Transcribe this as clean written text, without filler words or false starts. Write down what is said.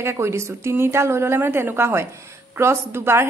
কৰি দিছোঁ। তিনিটা লৈ ল'লে মানে তেনেকুৱা হয়, ক্ৰছ দুবাৰ।